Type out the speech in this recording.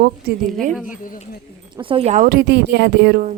ಹೋಗ್ತಿದ್ದೀವಿ. So ಯಾವ ರೀತಿ ಇದೆ ಆ ದೇವರು.